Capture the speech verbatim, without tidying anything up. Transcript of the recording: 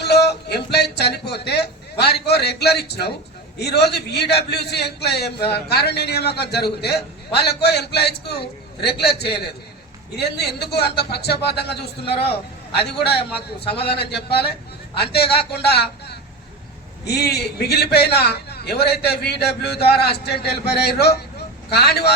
లో ఎంప్లాయీ చనిపోతే వారికో రెగ్యులర్ ఇచ్చినావు. ఈ రోజు ఈడబ్ల్యూసి ఎంప్లాయ్ కారుణ్య నియామకం జరిగితే వాళ్ళకు ఎంప్లాయీస్ కు రెగ్యులర్ చేయలేదు. ఇది ఎందు ఎందుకు అంత పక్షపాతంగా చూస్తున్నారో అది కూడా మాకు సమాధానం చెప్పాలి. అంతేకాకుండా ఈ మిగిలిపోయిన ఎవరైతే విడబ్ల్యూ ద్వారా అసిస్టెంట్ హెల్పర్ అయ్యారో కాని.